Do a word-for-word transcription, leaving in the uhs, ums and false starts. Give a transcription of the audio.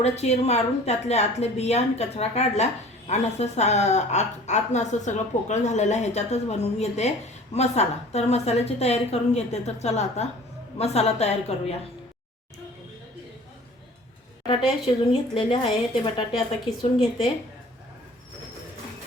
एवढं चीर मारून त्यातले आतले बिया आणि कचरा काढला आणि असं सा आत आतनं असं सगळं पोकळ झालेलं आहे, ह्याच्यातच बनवून घेते मसाला. तर मसाल्याची तयारी करून घेते. तर चला आता मसाला तयार करूया. बटाटे शिजून घेतलेले आहे, ते बटाटे आता किसून घेते.